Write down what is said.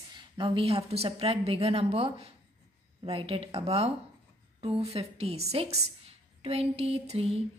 Now we have to subtract bigger number. Write it above. 256, 23.